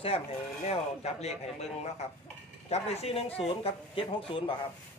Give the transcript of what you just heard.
แซมให้แมวจับเลขให้เบิ่งเนาะครับ จับได้ 410 กับ 760 บ่ครับ